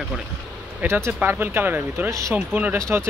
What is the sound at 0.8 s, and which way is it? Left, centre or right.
Speech, right.